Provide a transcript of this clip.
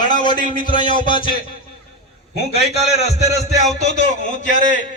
ઘણા વડીલ મિત્રો અહીંયા ઉભા છે. હું ગઈકાલે રસ્તે રસ્તે આવતો હતો, હું ત્યારે